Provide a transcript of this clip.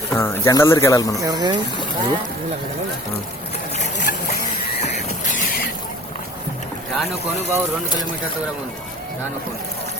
జెండాల దగ్గరికి వెళ్ళాలి మనం. రాను కొను బాబు, 2 కిలోమీటర్ దూరం ఉంది రాను కొను.